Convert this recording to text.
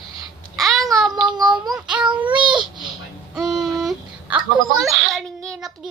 Ngomong-ngomong Elmi, aku boleh nggak nginep di